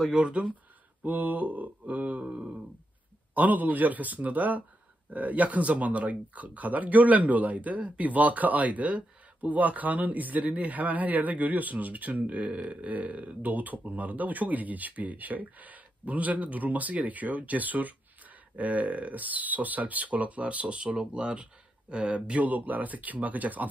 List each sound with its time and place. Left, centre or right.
0.1 s speech: right
1.0 s speech: right
3.3 s speech: right
22.5 s speech: right